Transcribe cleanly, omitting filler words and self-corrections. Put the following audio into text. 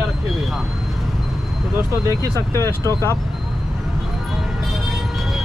रखे हुए हैं। हाँ। तो दोस्तों देख ही सकते हो स्टॉक आप।